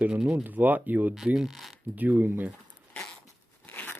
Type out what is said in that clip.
Ширину 2,1 дюйми.